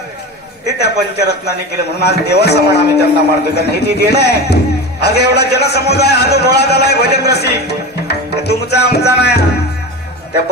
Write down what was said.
ते त्या पंचरत्नाने केलं. म्हणून आज देवासमान आम्ही त्यांना मानतो. त्यांना हे ते देणं आहे. आज एवढा जनसमुदाय हा जो गोळा झालाय भजन रसिक, तुमचा आमचा नाही. त्या.